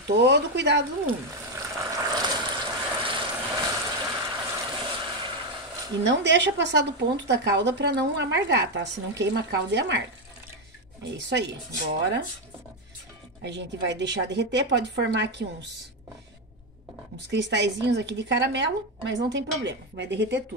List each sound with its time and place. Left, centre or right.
0.0 s speech: right
1.5 s vehicle: centre
6.0 s speech: right
11.1 s speech: right
13.4 s speech: right
17.3 s speech: right